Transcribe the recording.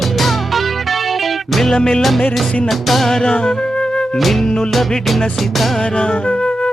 మిలమిల మెరిసిన తార, మిన్నుల విడిన సితార.